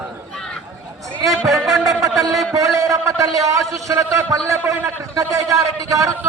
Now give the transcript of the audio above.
శ్రీ పెనుకొండమ్మ తల్లి పోలేరమ్మ తల్లి ఆశీస్సులతో పల్లెబోయిన కృష్ణతేజారెడ్డి గారు.